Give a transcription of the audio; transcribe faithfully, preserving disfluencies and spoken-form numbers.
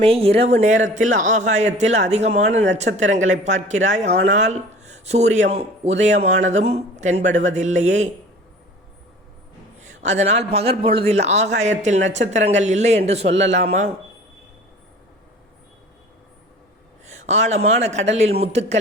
இரவு நேரத்தில் ஆகாயத்தில் அதிகமான நட்சத்திரங்களை பார்க்கிறாய், ஆனால் சூரியன் உதயமானதும் தென்படுவதில்லையே. அதனால் பகற்பொழுதில் ஆகாயத்தில் நட்சத்திரங்கள் இல்லை என்று சொல்லலாமா? ஆழமான கடலில் முத்துக்கள்.